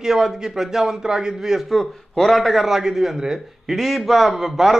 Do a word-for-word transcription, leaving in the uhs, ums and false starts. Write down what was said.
ರಾಜಕೀಯವಾಗಿ ಪ್ರಜ್ಞಾವಂತರಾಗಿದ್ವಿ, ಎಷ್ಟು ಹೋರಾಟಗಾರರಾಗಿದ್ವಿ ಅಂದ್ರೆ ಇಡೀ ಭಾರತ.